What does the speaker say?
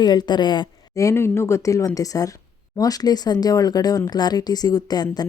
ಹೇಳ್ತಾರೆ, ಏನು ಇನ್ನೂ ಗೊತ್ತಿಲ್ವಂತೆ ಸರ್, ಮೋಸ್ಟ್ಲಿ ಸಂಜೆ ಒಳಗಡೆ ಒಂದು ಕ್ಲಾರಿಟಿ ಸಿಗುತ್ತೆ ಅಂತಲೇ.